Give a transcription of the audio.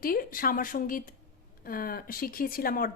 শ্যামা সঙ্গীত শিখিয়েছিলাম।